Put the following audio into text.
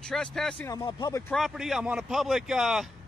Trespassing, I'm on public property. I'm on a public,